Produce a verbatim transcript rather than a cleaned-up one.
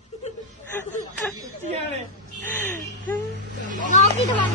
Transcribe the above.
നോക്കിട്ട്.